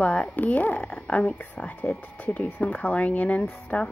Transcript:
But yeah, I'm excited to do some colouring in and stuff.